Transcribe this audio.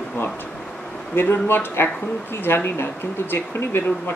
মঠ। বেলুড় মঠ এখন কি জানি না, কিন্তু যেখনই বেলুড় মঠ।